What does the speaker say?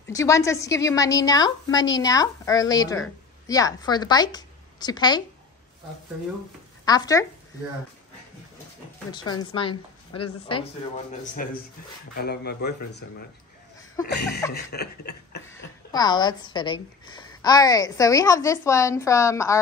Do you want us to give you money now? Money now or later? Money? Yeah, for the bike to pay? After you. After? Yeah. Which one's mine? What does it say? Obviously the one that says, I love my boyfriend so much. Wow, that's fitting. All right, so we have this one from our